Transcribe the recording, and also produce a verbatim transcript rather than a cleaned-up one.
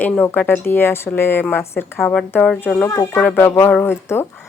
এই নৌকাটা দিয়ে আসলে মাছের খাবার দেওয়ার জন্য পুকুরে ব্যবহার হইতো।